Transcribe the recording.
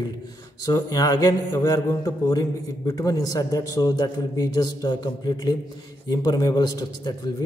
So again we are going to pouring bitumen inside that, so that will be just completely impermeable structure that will be.